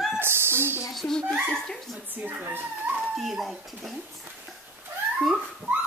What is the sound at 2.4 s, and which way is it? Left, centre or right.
Speech, right.